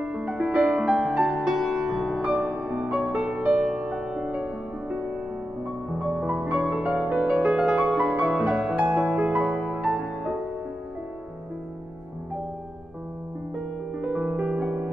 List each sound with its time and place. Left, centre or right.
0.1 s music: right; by 2.9 s centre
2.9 s music: right
3.6 s music: centre; by 5.0 s right
6.2 s music: right
14.1 s music: right